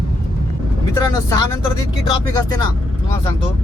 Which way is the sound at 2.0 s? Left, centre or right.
Centre.